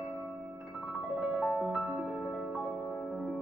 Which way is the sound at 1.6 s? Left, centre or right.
Centre.